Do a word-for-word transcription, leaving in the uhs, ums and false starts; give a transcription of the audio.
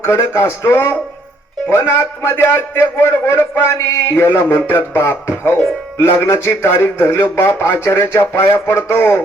कडक असतो, पण आतमध्ये असते गोड गोड पाणी. याला म्हणतात बाप. हो. लग्नाची तारीख धरली, बाप आचार्याच्या पाया पडतो.